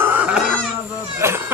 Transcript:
Son of a bitch.